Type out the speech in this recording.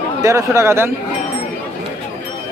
1300 টাকা দেন।